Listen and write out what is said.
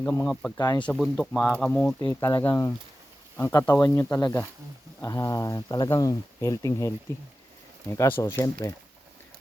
Mga pagkain sa bundok, mga kamote, talagang ang katawan nyo talaga, talagang healthy healthy. Eh, kaso, siyempre,